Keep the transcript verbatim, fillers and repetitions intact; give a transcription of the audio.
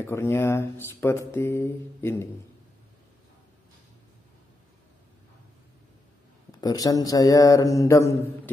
Ekornya seperti ini. Barusan saya rendam.